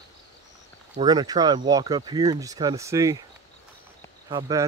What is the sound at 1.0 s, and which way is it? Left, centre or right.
Speech, centre.